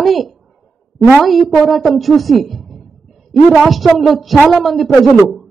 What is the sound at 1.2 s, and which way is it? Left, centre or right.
A woman's voice, centre.